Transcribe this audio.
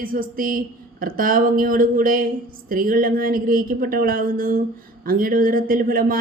സ്വസ്തി, കർത്താവ് അങ്ങയോടുകൂടെ, സ്ത്രീകളിൽ അങ്ങ് അനുഗ്രഹിക്കപ്പെട്ടവളാകുന്നു. അങ്ങയുടെ ഉദരത്തിൻ ഫലമായി.